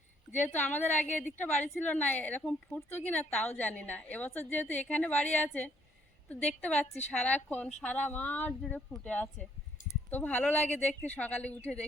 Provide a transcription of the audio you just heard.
যেহেতু আমাদের আগে এদিকটা বাড়ি ছিল না, এরকম ফুটতো কিনা তাও জানি না। এবছর যেহেতু এখানে বাড়ি আছে তো দেখতে পাচ্ছি সারাক্ষণ সারা মাঠ জুড়ে ফুটে আছে। তো ভালো লাগে দেখতে, সকালে উঠে।